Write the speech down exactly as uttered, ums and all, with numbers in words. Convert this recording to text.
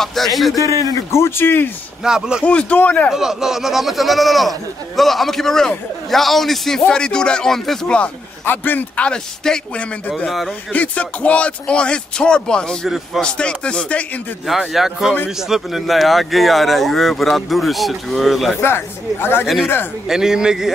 And That shit. You did it in the Gucci's. Nah, but look. Who's doing that? Look, look, look, no, no, I'm gonna tell, no, no, no, no. Look, look, I'm gonna keep it real. Y'all only seen Fetty do that on this block. I've been out of state with him and did that. Oh, nah, don't get it He took quads on his tour bus. Don't get it fucked up. state to Look, state and did this. Y'all, y'all caught me slipping tonight. I give y'all that, you heard? But I do this shit, you heard? Like, facts. I gotta give any, you that. Any nigga.